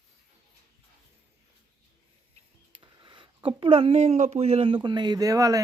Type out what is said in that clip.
ఒకప్పుడు అన్యంగా పూజలు అందుకున్న ఈ దేవాలయం.